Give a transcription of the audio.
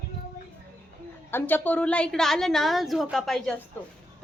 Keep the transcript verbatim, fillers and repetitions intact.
आमच्या परूला इकडं आलं ना, झोका पाहिजे असतो.